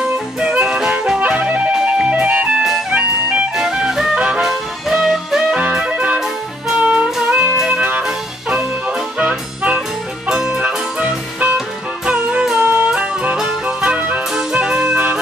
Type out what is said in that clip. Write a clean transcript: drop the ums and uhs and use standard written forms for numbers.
(no speech)